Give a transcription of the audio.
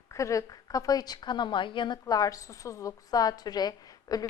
Kırık, kafa içi kanama, yanıklar, susuzluk, zatürre, ölüm.